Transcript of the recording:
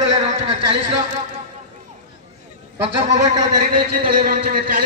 ଦଳୀୟ ରନ୍ ସଂଖ୍ୟା 40ର। ପଞ୍ଚମ ଓଭର ଖେଳ ଜାରି ରହିଛି, ଦଳୀୟ ରନ୍ ସଂଖ୍ୟା 40।